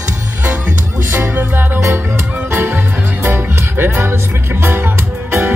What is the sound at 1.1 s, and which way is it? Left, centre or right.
Music, right.